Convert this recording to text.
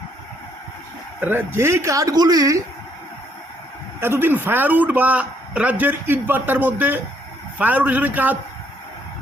যেই কাঠগুলি এতদিন ফায়ারউড বা রাজ্যের ইটভাটার মধ্যে ফায়ারউড হিসেবে কাজ।